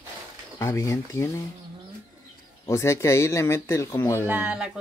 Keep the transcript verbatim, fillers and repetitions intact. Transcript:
Ah, bien tiene. Uh-huh. O sea que ahí le mete el como el... La, la